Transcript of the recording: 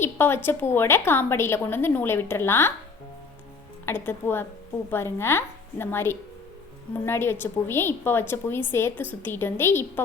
இப்போ வச்ச பூவோட காம்படியில் கொண்டு வந்து நூலை விட்டுறலாம். அடுத்த பூ பாருங்கள், இந்த மாதிரி முன்னாடி வச்ச பூவையும் இப்போ வச்ச பூவையும் சேர்த்து சுற்றிக்கிட்டு வந்து இப்போ